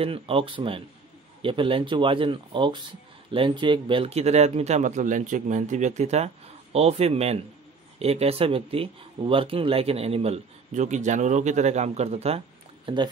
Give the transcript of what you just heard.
An ox man, या फिर Lencho was an ox, Lencho एक बैल की तरह आदमी था, मतलब लेंचो एक मेहनती व्यक्ति था। Of a man, एक ऐसा व्यक्ति, working like an animal, जो कि जानवरों की तरह काम करता था। In the